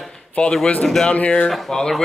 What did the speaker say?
Father Wisdom down here. Father.